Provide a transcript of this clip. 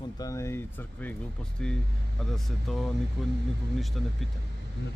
Fontane i crkve i gluposti, a da se to nikog ništa ne pita.